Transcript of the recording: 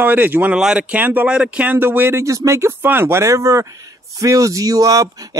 How it is. You want to light a candle, light a candle with it. Just make it fun. Whatever fills you up.